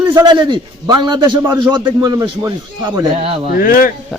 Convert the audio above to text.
চালাইলে নি বাংলাদেশের মানুষ অর্ধেক মনে মানুষ বলে।